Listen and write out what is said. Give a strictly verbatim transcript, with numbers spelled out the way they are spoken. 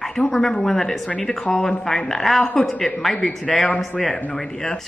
I don't remember when that is, so I need to call and find that out. It might be today, honestly, I have no idea.